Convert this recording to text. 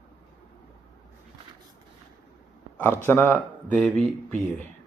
Archana Devi PA.